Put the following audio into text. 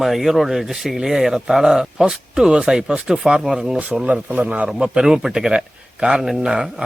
ஈரோடு டிஸ்ட்ரிக்ட்லேயே ஏறத்தாழ ஃபஸ்ட்டு விவசாயி, ஃபஸ்ட்டு ஃபார்மர்னு சொல்லுறதுல நான் ரொம்ப பெருமைப்பட்டுக்கிறேன். காரணம் என்ன,